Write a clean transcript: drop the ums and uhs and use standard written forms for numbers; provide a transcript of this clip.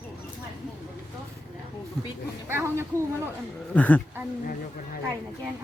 ปิดไปห้องยาคูมาโลด อันไก่นะแกง